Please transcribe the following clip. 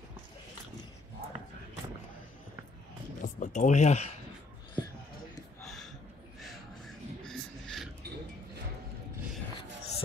Erstmal da her.